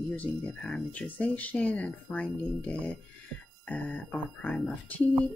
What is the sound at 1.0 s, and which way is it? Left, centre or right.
Speech, centre.